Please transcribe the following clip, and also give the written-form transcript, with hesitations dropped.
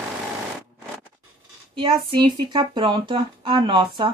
E assim fica pronta a nossa